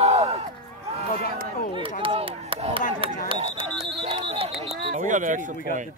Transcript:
Oh, John. Hold on to it, John. Oh, we got an extra point.